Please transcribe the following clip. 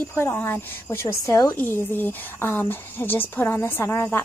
Put on, which was so easy to just put on the center of that.